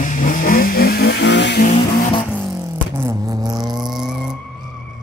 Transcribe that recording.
(no speech)